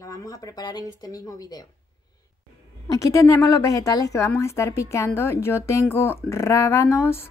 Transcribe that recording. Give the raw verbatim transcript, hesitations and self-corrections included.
La vamos a preparar en este mismo video. Aquí tenemos los vegetales que vamos a estar picando. Yo tengo rábanos,